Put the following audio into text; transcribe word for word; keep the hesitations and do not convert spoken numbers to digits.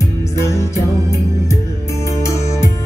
Rơi trong đời.